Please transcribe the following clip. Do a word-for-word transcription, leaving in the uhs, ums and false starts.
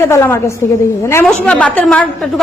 তাহলে আমার কাছ থেকে দেখে এমন সময় বাতের মারটা।